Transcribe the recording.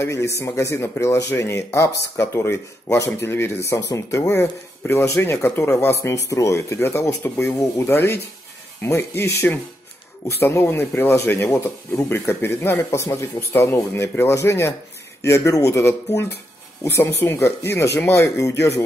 Из магазина приложений Apps, который в вашем телевизоре Samsung TV, приложение, которое вас не устроит. И для того, чтобы его удалить, мы ищем установленные приложения. Вот рубрика перед нами, посмотрите, установленные приложения. Я беру вот этот пульт у Samsung и нажимаю и удерживаю.